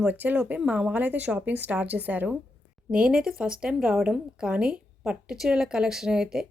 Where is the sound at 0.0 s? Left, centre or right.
Centre.